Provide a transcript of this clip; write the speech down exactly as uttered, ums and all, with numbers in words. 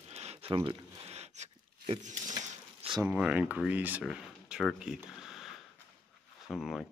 Some, it's, it's somewhere in Greece or Turkey, something like.